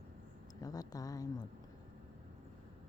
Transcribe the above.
แล้วก็ตายหมด